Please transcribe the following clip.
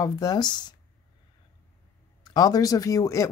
Of this. Others of you, it